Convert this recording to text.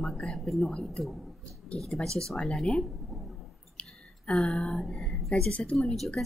Markah penuh itu. Okey, kita baca soalan ya. Rajah 1 menunjukkan